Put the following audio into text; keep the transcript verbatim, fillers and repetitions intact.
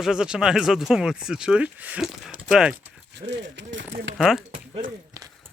Вже починаю задумуватися, чуєш? Так. Бери, бери, Діма, А? бери.